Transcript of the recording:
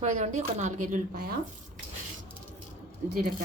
So ఇదండి ఒక 4 ఎల్లుల్లిపాయ, జీలకర్ర.